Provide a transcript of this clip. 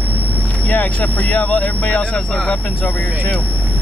Yeah, except for you have everybody else has their weapons over here too.